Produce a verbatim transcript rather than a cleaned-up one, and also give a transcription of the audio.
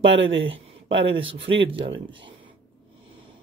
Pare de, pare de sufrir, ya ven.